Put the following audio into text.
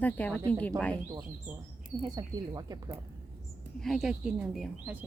แต่แกว่ากินกี่ใบ เป็นตัวเป็นตัวนี่ให้ฉันกินหรือว่าเก็บเผื่อ ให้แกกินอย่างเดียว ให้ฉัน